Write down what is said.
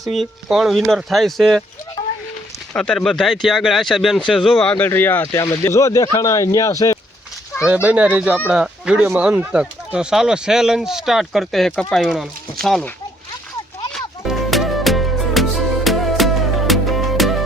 કોણ વિનર થાય છે. અત્યારે બધાયથી આગળ આશાબેન છે, જો આગળ રહ્યા ત્યાં જો દેખાણા ન્યા છે. હવે બન્યા રહેજો આપણા વિડીયોમાં અંત તક. તો ચાલો, ચેલેન્જ સ્ટાર્ટ કરતે હે કપાઈ વીણવાનો. તો ચાલો.